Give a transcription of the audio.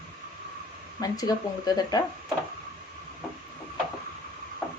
మంచిగా పొంగుతుందట.